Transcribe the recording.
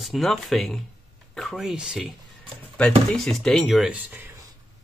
Nothing. Crazy. But this is dangerous.